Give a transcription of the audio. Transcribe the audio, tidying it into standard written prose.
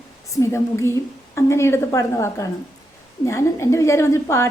സ്മിതമുഖിയും അങ്ങനെ എടുത്ത് പാടുന്ന വാക്കാണ്. ഞാൻ എന്റെ വിചാരം അതൊരു പാട്ട്.